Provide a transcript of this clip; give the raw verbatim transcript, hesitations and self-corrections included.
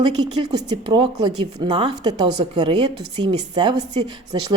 Великій кількості прокладів нафти та озокериту в цій місцевості знайшли.